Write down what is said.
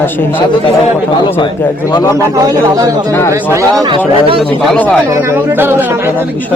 সেই হিসাবে তারাও কথা বলছে। একজন আসলে আরেকজন ভালো হয়। নানান বিষয়।